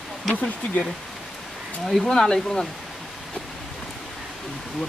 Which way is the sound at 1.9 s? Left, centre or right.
Centre.